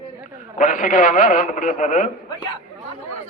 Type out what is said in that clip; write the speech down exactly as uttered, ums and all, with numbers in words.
கொஞ்சம் சீக்கிரம் வாங்க, ரவுண்ட் முடிய போகுது.